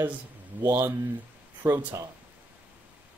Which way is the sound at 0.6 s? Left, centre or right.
Right.